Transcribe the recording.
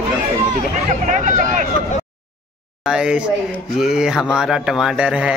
ठीक है। गाइस ये हमारा टमाटर है।